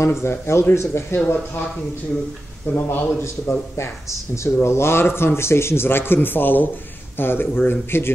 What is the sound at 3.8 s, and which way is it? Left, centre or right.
Speech, left.